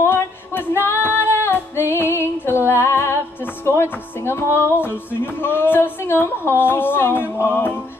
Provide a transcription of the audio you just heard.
Was not a thing to laugh, to scorn, so sing 'em home. So sing 'em home. So sing 'em home. So sing 'em home.